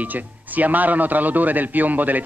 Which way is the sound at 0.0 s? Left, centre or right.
Right.